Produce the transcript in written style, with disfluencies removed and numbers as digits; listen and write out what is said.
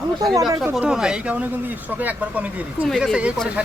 দ্রুত অর্ডার করতে হবে। এই কারণে কিন্তু স্টকে একবার কমে দিয়ে দিচ্ছি, ঠিক আছে? এই করে।